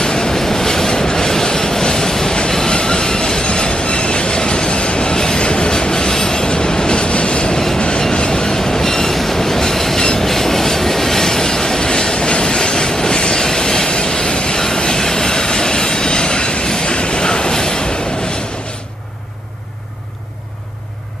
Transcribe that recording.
(no speech)